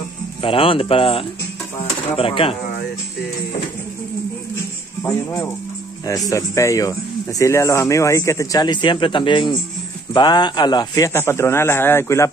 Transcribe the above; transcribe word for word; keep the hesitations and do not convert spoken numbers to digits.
¿Para dónde? Para, para acá. Para, para acá. Este, Valle Nuevo. Eso es bello. Decirle a los amigos ahí que este Charlie siempre también va a las fiestas patronales allá de Cuilapa.